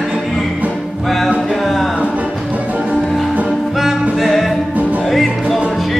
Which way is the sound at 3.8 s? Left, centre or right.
Centre.